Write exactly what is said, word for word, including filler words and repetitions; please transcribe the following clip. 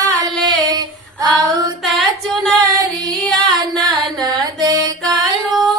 ले औत चुनरिया ननद कलू।